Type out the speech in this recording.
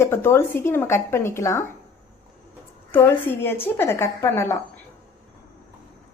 இப்போ தோல் சீவி நம்ம கட் பண்ணிக்கலாம். தோல் சீவியாச்சு. இப்போ இதை கட் பண்ணலாம்.